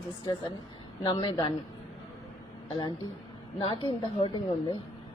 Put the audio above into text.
Sisters అని నమ్మేదాన్ని. అలాంటి నాకే ఇంత హర్టింగ్ ఉంది.